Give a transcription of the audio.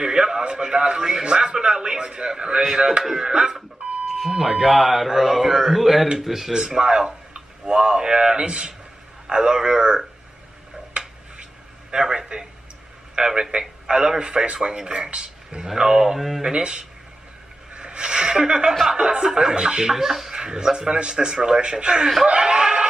Yep. Last but not least. Last but not least. Later. Oh my god, bro. Who edited this shit? Smile. Wow. Yeah. Finish. I love your everything. Everything. I love your face when you dance. Oh. Finish. Let's finish. Let's finish this relationship.